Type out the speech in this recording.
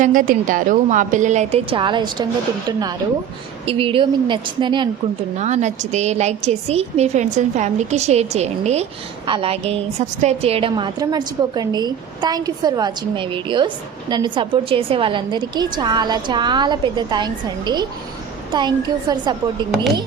ఇష్టంగా తింటారు. మా పిల్లలైతే చాలా ఇష్టంగా తింటున్నారు. ఈ వీడియో మీకు నచ్చిందని అనుకుంటున్నా. నచ్చితే లైక్ చేసి మీ ఫ్రెండ్స్ అండ్ ఫ్యామిలీకి షేర్ చేయండి. అలాగే సబ్స్క్రైబ్ చేయడం మాత్రం మర్చిపోకండి. Thank you for watching my videos. నన్ను సపోర్ట్ చేసే వాళ్ళందరికీ చాలా చాలా పెద్ద thanks అండి. Thank you for supporting me.